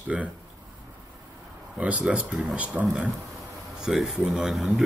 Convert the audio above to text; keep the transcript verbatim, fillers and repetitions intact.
There. All right, so that's pretty much done now. thirty-four nine hundred.